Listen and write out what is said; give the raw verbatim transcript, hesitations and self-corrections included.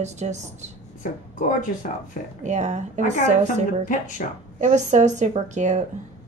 Was just, It's a gorgeous outfit. Yeah, it was so I got it from super the pet shop. It was so super cute.